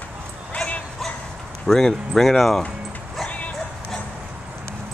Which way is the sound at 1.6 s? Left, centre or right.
Centre.